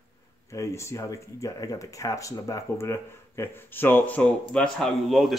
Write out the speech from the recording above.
Okay, you see how I got the caps in the back over there. Okay, so that's how you load this.